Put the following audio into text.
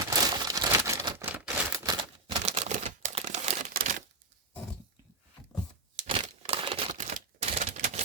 (no speech)